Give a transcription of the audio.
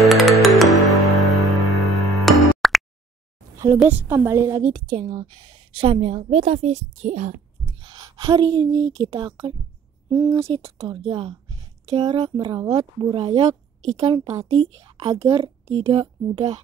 Halo guys, kembali lagi di channel Samuel Betta Fish JA. Hari ini kita akan mengasih tutorial cara merawat burayak ikan pati agar tidak mudah.